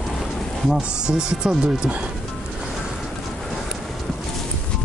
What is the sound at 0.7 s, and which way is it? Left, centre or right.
Speech, centre.